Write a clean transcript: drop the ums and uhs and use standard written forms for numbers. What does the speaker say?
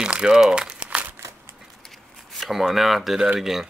Go. Come on now, I did that again.